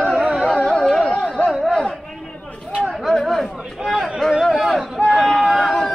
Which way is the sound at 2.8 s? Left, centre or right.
Centre.